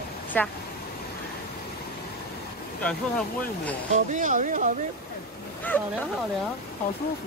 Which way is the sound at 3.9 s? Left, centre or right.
Right.